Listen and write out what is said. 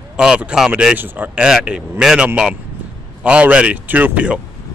Of accommodations are at a minimum. Already too few.